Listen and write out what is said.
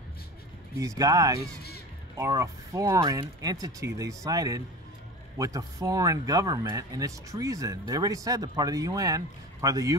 These guys are a foreign entity. They sided with the foreign government, and it's treason. They already said they're part of the UN, part of the